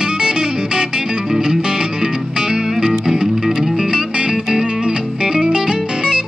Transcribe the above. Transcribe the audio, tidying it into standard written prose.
(no speech)